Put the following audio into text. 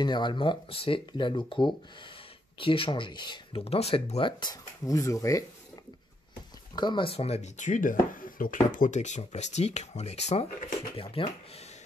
Généralement, c'est la loco qui est changée. Donc dans cette boîte, vous aurez, comme à son habitude, donc la protection plastique en Lexan, super bien.